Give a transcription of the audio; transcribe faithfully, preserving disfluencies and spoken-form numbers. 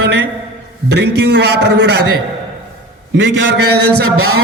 Drinking water కూడా అదే. మీకు ఎవరికైనా తెలుసా? బావ.